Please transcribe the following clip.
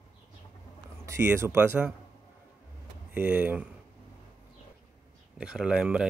Si eso pasa, dejar a la hembra.